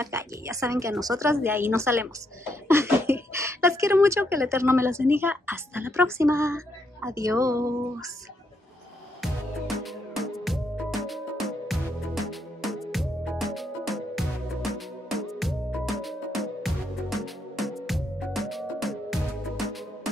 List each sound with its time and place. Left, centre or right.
0.0 s speech: centre
9.2 s music: centre